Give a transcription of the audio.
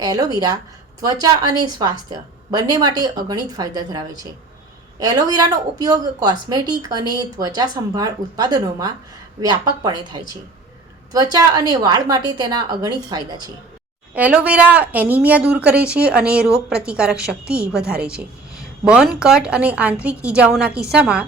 Aloe vera ત્વચા અને સ્વાસ્થ્ય બંને માટે અગણિત ફાયદા ધરાવે છે. એલોવેરાનો ઉપયોગ કોસ્મેટિક અને ત્વચા સંભાળ ઉત્પાદનોમાં વ્યાપકપણે થાય છે. ત્વચા અને વાળ માટે તેના અગણિત ફાયદા છે. Aloe vera anaemia દૂર કરે છે અને રોગ પ્રતિકારક શક્તિ વધારે છે. બર્ન, કટ અને આંતરિક ઈજાઓના કિસ્સામાં.